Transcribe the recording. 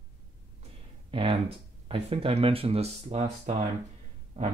And I think I mentioned this last time. I'm